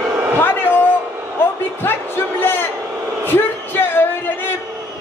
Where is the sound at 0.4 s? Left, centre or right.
Left.